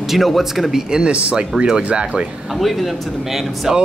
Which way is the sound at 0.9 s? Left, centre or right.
Centre.